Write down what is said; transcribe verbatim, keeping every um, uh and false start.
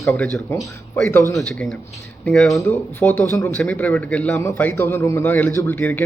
Coverage இருக்கும். Five thousand வச்சுக்கோங்க. நீங்கள் வந்து four thousand room semi ப்ரைவேட்டுக்கு இல்லாமல் five thousand room தான் எலிஜிபிலிட்டி இருக்கேன்னு.